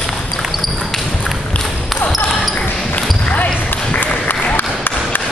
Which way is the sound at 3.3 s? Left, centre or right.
Left.